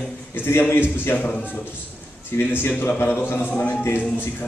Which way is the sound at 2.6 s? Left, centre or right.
Left.